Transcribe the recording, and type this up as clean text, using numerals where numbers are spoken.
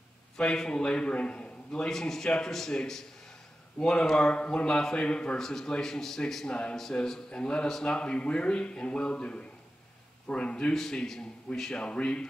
Faithful labor in Him. Galatians chapter 6, one of my favorite verses, Galatians 6:9 says, "And let us not be weary in well-doing, for in due season we shall reap.